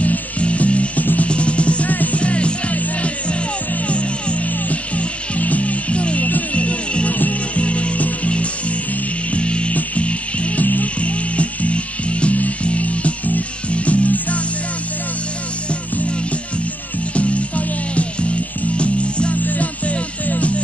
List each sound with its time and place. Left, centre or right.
0.0 s music: left
10.6 s music: left
11.0 s music: left
17.1 s music: left
19.3 s music: left